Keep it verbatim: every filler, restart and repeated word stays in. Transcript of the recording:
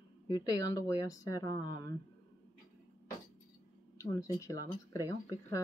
Y ahorita llegando voy a hacer um, unas enchiladas, creo, because